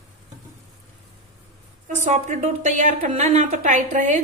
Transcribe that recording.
इसका soft dough तैयार करना, ना तो टाइट रहे।